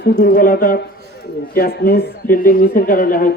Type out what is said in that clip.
দুর্বলতা, catch miss, fielding মিসের কারণে হয়তো।